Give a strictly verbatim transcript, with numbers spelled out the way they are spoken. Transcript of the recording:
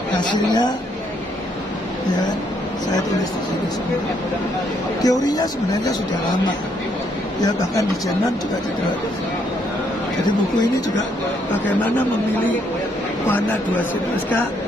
Hasilnya ya saya tulis di sini semua. Teorinya sebenarnya sudah lama, ya bahkan di Jerman juga diterapkan. Jadi buku ini juga bagaimana memilih warna dua C S K.